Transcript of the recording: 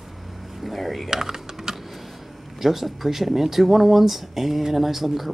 There you go. Joseph, appreciate it, man. Two 101s and a nice looking Kurt.